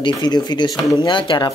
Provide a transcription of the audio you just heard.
Di video-video sebelumnya cara